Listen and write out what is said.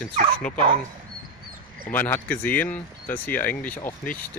Zu schnuppern. Und man hat gesehen, dass sie eigentlich auch nicht